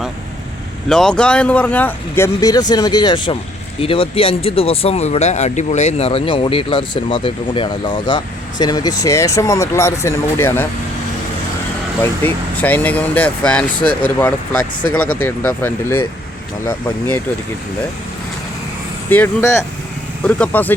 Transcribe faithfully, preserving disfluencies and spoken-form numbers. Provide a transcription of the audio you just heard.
ലോക എന്ന് പറഞ്ഞ ഗംഭീര സിനിമയ്ക്ക് ശേഷം ഇരുപത്തി അഞ്ച് ദിവസം ഇവിടെ അടിപൊളിയായി നിറഞ്ഞു ഓടിയിട്ടുള്ള ഒരു സിനിമാ തിയേറ്റർ കൂടിയാണ്. ലോക സിനിമയ്ക്ക് ശേഷം വന്നിട്ടുള്ള ഒരു സിനിമ കൂടിയാണ്. ബൾട്ടി ഷെയ്ൻ നിഗമിന്റെ ഫാൻസ് ഒരുപാട് ഫ്ലെക്സുകളൊക്കെ തിയേറ്ററിന്റെ ഫ്രണ്ടിൽ നല്ല ഭംഗിയായിട്ട് ഒരുക്കിയിട്ടുണ്ട്. തിയേറ്ററിന്റെ ഒരു കപ്പാസിറ്റി.